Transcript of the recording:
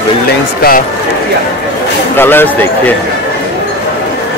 Buildings का colours देखिए।